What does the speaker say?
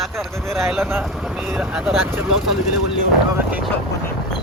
सारखं काही राहिलं ना. मी आता रातचे ब्लॉग चालू केले बोलले केक शॉपमध्ये.